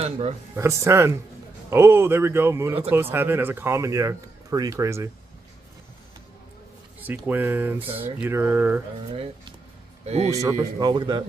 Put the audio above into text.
10, bro. That's 10. Oh, there we go. Moon of Closed Heaven as a common. Yeah, pretty crazy. Sequence, Eater. All right. Ooh, Serpent. Oh, look at that.